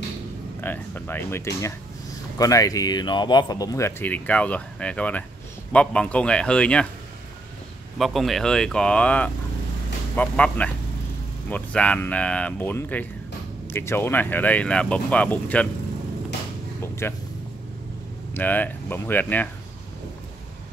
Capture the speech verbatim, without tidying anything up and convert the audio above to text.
Đấy, phần bài mới tinh nhá. Con này thì nó bóp và bấm huyệt thì đỉnh cao rồi. Đây các bạn này, bóp bằng công nghệ hơi nhá. Bóp công nghệ hơi có bóp bắp này, một dàn bốn cái cái chỗ này ở đây là bấm vào bụng chân, bụng chân. Đấy, bấm huyệt nhá.